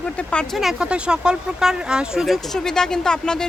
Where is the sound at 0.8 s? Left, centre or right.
Centre.